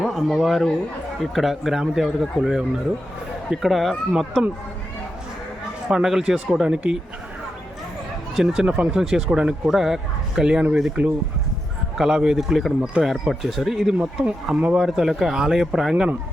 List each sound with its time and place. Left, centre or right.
0.0 s speech: centre
5.9 s speech: centre
8.4 s speech: centre
8.6 s speech: centre
8.9 s speech: centre